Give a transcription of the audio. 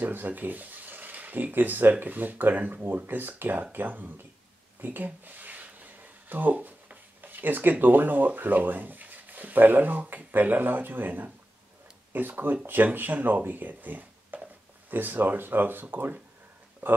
चल सके कि किस सर्किट में करंट वोल्टेज क्या क्या होंगी। ठीक है, तो इसके दो लॉ हैं। पहला लॉ जो है ना, इसको जंक्शन लॉ भी कहते हैं। This is also called.